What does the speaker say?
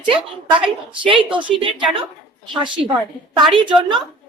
তাই সেই দোষীদের যেন ফাঁসি হয়, তারই জন্য।